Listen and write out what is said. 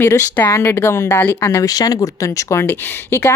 మీరు స్టాండర్డ్గా ఉండాలి అన్న విషయాన్ని గుర్తుంచుకోండి. ఇక.